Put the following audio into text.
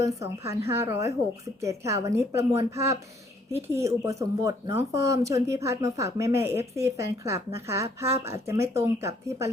2567 ค่ะ วันนี้ประมวลภาพพิธีอุปสมบทน้องฟอร์มชนพิพัฒน์มาฝากแม่แม่ FC แฟนคลับนะคะ ภาพอาจจะไม่ตรงกับที่ป